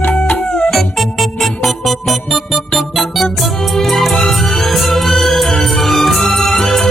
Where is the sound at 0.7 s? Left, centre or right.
Centre.